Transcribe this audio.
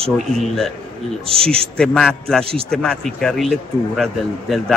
La sistematica rilettura del